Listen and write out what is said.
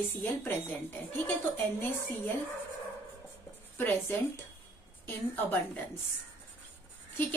NaCl present है, ठीक है। तो NaCl present in abundance, ठीक है।